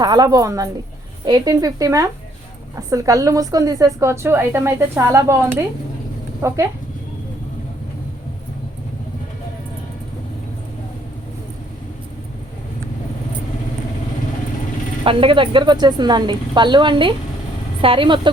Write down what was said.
చాలా బాగుందండి. 1850 మ్యామ్. అసలు కళ్ళు మూసుకొని తీసేసుకోవచ్చు. ఐటమ్ అయితే చాలా బాగుంది. ఓకే, పండగ దగ్గరకు వచ్చేసిందండి. పళ్ళు అండి, శారీ మొత్తం.